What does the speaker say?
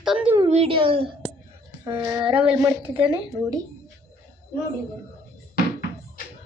ಮತ್ತೊಂದು ವಿಡಿಯೋ ರವೆಲ್ ಮಾಡ್ತಿದ್ದಾನೆ ನೋಡಿ ನೋಡಿ.